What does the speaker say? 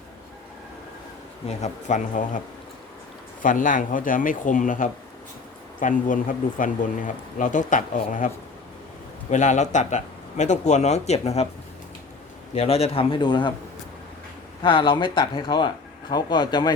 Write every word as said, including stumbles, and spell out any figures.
นี่ครับ ฟันเขาครับ ฟันล่างเขาจะไม่คมนะครับ ฟันบนครับดูฟันบนนี่ครับ เราต้องตัดออกนะครับ เวลาเราตัดอะไม่ต้องกลัวน้องเจ็บนะครับ เดี๋ยวเราจะทำให้ดูนะครับ ถ้าเราไม่ตัดให้เขาอะเขาก็จะไม่